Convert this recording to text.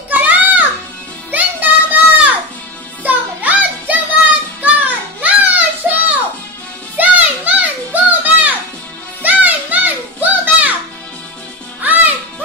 इनकलाब जिंदाबाद! साम्राज्यवाद का नाश हो! Simon go back! Simon go back! I.